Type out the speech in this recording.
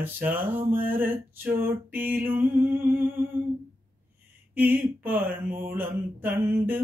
ആശാമരച്ചോട്ടിലും ഈ പാഴ്മുളം തണ്ട്.